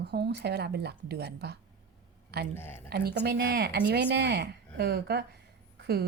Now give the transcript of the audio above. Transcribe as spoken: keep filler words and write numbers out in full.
คงใช้เวลาเป็นหลักเดือนปะ อัน ไม่แน่นะ อันนี้ก็ไม่แน่ อันนี้ไม่แน่ เออ ก็คือ